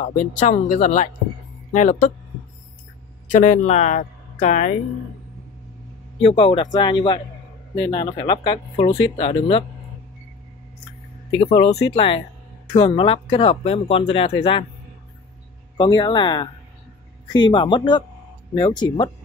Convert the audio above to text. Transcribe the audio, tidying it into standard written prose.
Ở bên trong cái dàn lạnh ngay lập tức. Cho nên là cái yêu cầu đặt ra như vậy nên là nó phải lắp các flow switch ở đường nước. Thì cái flow switch này thường nó lắp kết hợp với một con relay thời gian, có nghĩa là khi mà mất nước, nếu chỉ mất.